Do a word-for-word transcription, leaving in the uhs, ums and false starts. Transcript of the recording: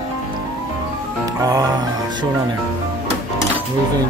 아, 시원하네. 여기서.